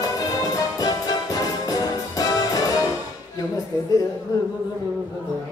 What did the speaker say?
You must.